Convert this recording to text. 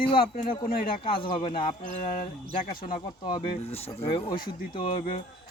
আপনারা কোনো এটা কাজ হবে না, আপনারা দেখাশোনা করতে হবে, ওষুধ দিতে হবে।